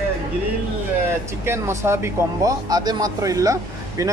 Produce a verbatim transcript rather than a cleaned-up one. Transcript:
Grill chicken മസാബി combo. അത് മാത്രമില്ല, പിന്നെ.